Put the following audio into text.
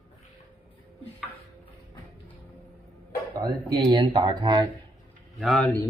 把这电源打开，然后里。